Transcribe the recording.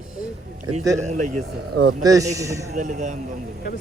20 মূলাই গেছে। ও, 23। 21 দিতে।